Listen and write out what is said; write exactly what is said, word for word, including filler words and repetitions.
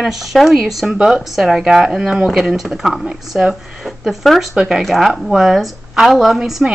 Going to show you some books that I got, and then we'll get into the comics. So the first book I got was I Love Me Some.